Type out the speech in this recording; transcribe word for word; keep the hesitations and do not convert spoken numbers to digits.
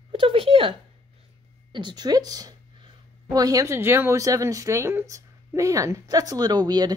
What's over here? It's Twitch? Or Hampton Jam oh seven streams? Man, that's a little weird.